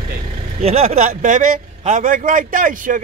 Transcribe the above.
You know that, baby. Have a great day, sugar.